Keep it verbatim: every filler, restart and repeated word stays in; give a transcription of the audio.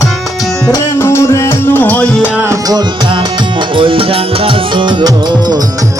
রেনু রেনু হইয়া করতাম ওই রাঙ্গা চরণ।